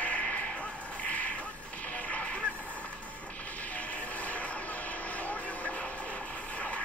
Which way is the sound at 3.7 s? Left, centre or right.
Left.